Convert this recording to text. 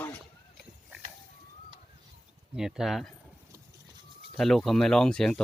เนี่ยถ้าลูกเขาไม่ร้องเสียงตก